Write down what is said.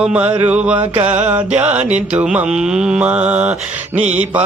మరువక ధ్యానింతుమమ్మా నీ.